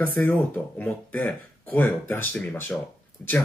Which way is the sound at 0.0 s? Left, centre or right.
Left.